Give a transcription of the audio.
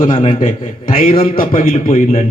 అంటే టైర్ అంతా పగిలిపోయిందండి.